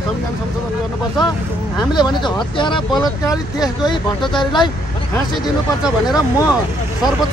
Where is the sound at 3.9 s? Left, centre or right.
Centre.